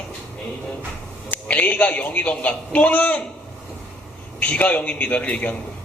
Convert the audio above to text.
A는 A가 0이던가 또는 B가 0입니다를 얘기하는 거예요.